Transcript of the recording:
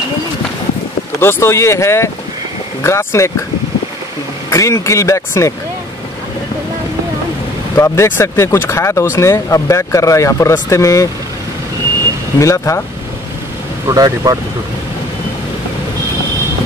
तो दोस्तों ये है grass snake, green keelback snake. तो आप देख सकते हैं कुछ खाया था उसने, अब बैक कर रहा है। यहाँ पर रास्ते में मिला था। तो।